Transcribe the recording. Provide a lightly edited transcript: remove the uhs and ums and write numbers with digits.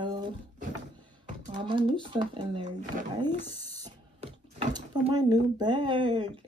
All my new stuff in there, you guys. For my new bag.